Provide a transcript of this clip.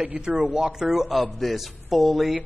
Take you through a walkthrough of this fully